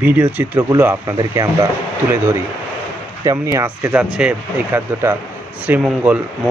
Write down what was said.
Video চিত্রগুলো আপনাদেরকে আমরা তুলে ধরি। তেমনি আজকে যাচ্ছে এই খাদ্যটা শ্রীমঙ্গল।